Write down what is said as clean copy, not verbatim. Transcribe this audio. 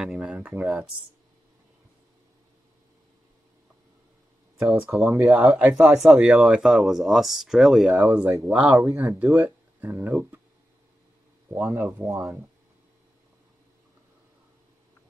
Man. Congrats. That was Colombia. I thought I saw the yellow. I thought it was Australia. I was like, wow, are we going to do it? And nope. 1 of 1.